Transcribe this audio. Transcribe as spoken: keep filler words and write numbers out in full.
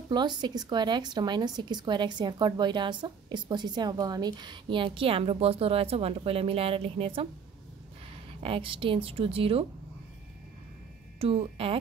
Plus sec square x र minus sec square x यहाँ cut भइरहेछ। यसपछि चाहिँ अब हामी यहाँ के हाम्रो बच्दो रहेछ भनेर पहिला मिलाएर लेख्नेछौँ। X tends to zero two x।